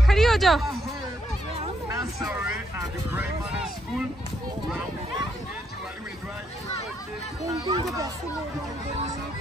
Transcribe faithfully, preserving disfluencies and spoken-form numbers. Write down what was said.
खड़ी हो जाओ। Nursery and Primary School. Painting के पैसे ले रहे हैं।